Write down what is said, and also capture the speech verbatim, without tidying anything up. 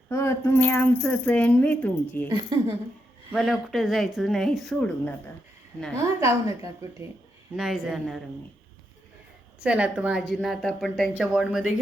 हो, तुम्ही आमचंच आहे आणि मी तुमची आहे. मला कुठं जायचं नाही, सोडू नका. नाही. हा, जाऊ नका कुठे. नाही जाणार मी. चला तर मग आजींना आता आपण त्यांच्या वॉर्डमध्ये.